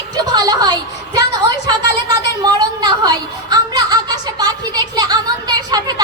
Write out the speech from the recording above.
একটু ভালো হয়, যেন ওই সকালে তাদের মরণ না হয়। আমরা আকাশে পাখি দেখলে আনন্দের সাথে।